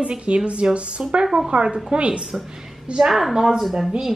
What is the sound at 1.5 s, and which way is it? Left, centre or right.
Speech, right.